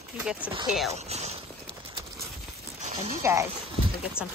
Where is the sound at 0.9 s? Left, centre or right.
Right.